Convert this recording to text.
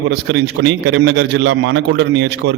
పురస్కరించుకుని కరీంనగర్ జిల్లా మానకొండూరు నియోజకవర్గ.